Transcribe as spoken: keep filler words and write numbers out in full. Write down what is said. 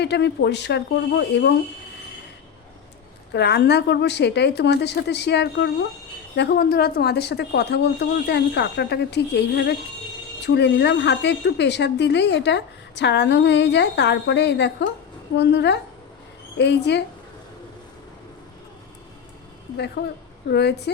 এটা আমি পরিষ্কার করব এবং রান্না করব, সেটাই তোমাদের সাথে শেয়ার করব। দেখো বন্ধুরা, তোমাদের সাথে কথা বলতে বলতে আমি কাঁকড়াটাকে ঠিক এইভাবে ছুলে নিলাম। হাতে একটু প্রেশার দিলেই এটা ছাড়ানো হয়ে যায়। তারপরে এই দেখো বন্ধুরা, এই যে দেখো রয়েছে।